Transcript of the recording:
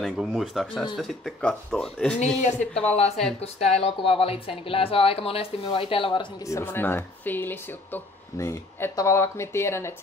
Niin kuin muistaakseni sitä sitten kattoo. Niin, ja sitten tavallaan se, että kun sitä elokuvaa valitsee, niin kyllähän se on aika monesti minulla itsellä varsinkin semmoinen fiilisjuttu. Että tavallaan vaikka me tiedän, että